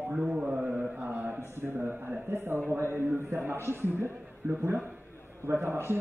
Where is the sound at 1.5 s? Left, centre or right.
Right.